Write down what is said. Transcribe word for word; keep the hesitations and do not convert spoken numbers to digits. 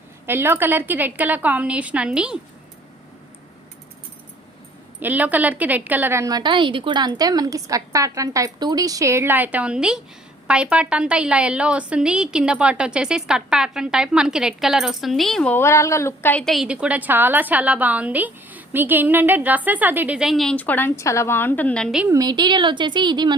Yellow కలర్కి red colour combination అండి. Yellow కలర్కి రెడ్ కలర్ అనమాట. ఇది కూడా అంతే, మనకి skirt pattern type two D షేడ్లో అయితే ఉంది. పై పార్ట్ అంతా ఇలా ఎల్లో వస్తుంది. కింద పార్ట్ వచ్చేసి skirt pattern type మనకి రెడ్ కలర్ వస్తుంది. ఓవరాల్గా లుక్ అయితే ఇది కూడా చాలా చాలా బాగుంది. మీకు ఏంటంటే డ్రెస్సెస్ అది డిజైన్ చేయించుకోవడానికి చాలా బాగుంటుందండి. మెటీరియల్ వచ్చేసి ఇది.